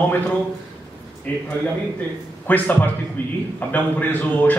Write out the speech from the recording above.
E praticamente questa parte qui abbiamo preso, cioè.